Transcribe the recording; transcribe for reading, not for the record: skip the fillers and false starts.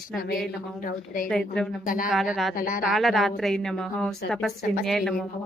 వైష్ణవ్యై నమః, రౌద్రై నమః, కాళరాత్రై నమః, తపస్విన్యై నమః.